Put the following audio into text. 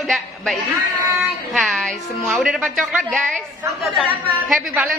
Udah, Mbak ini. Hai, semua udah dapat coklat, guys. Happy Valentine.